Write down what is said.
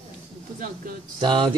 我不知道歌词。